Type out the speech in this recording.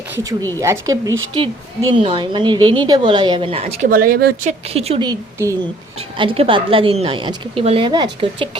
খিচুড়ি। আজকে বৃষ্টির দিন নয়, মানে রেনি ডে বলা যাবে না, আজকে বলা যাবে হচ্ছে খিচুড়ির দিন। আজকে পাতলা দিন নয়, আজকে কি বলা যাবে? আজকে হচ্ছে।